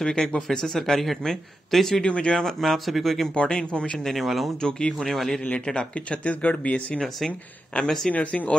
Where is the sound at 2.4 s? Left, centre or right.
Centre.